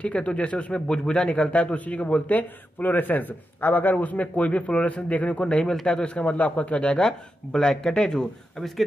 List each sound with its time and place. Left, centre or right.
0.0 s a man's voice: left
5.4 s speech: left